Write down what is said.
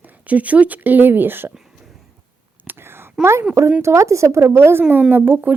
Чуть-чуть лівіше. Маємо орієнтуватися приблизно на букву.